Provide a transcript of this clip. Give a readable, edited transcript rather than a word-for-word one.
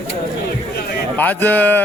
आज.